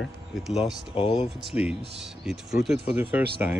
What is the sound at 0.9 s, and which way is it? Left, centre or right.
Speech, left.